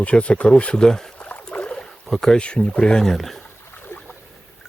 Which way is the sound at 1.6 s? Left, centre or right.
Left.